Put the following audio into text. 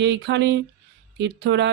এইখানে তীর্থরাজ।